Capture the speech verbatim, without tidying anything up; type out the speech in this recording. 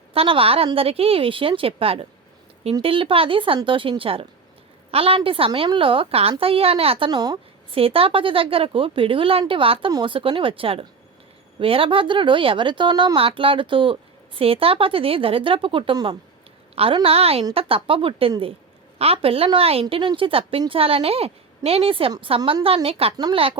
తన వారందరికీ ఈ విషయం చెప్పాడు. ఇంటిల్లిపాది సంతోషించారు. అలాంటి సమయంలో కాంతయ్య అనే అతను సీతాపతి దగ్గరకు పిడుగులాంటి వార్త మోసుకొని వచ్చాడు. వీరభద్రుడు ఎవరితోనో మాట్లాడుతూ, సీతాపతిది దరిద్రపు కుటుంబం. అరుణ ఆ ఇంట తప్పబుట్టింది. ఆ పిల్లను ఆ ఇంటి నుంచి తప్పించాలనే నేను ఈ సంబంధాన్ని కట్నం లేకుండా.